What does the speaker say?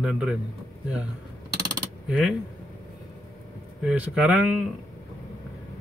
Dan rem ya. Oke, sekarang.